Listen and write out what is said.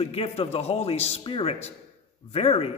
The gift of the Holy Spirit very